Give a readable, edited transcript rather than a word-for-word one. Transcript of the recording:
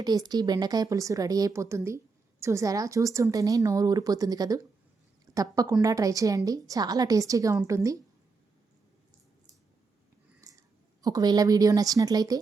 Tasty బెండకాయ పులుసు ready అయిపోతుంది. చూసారా, చూస్తుంటేనే నోరు ఊరిపోతుంది కదా. తప్పకుండా ట్రై చేయండి, చాలా టేస్టీగా ఉంటుంది. ఒకవేళ వీడియో నచ్చినట్లయితే.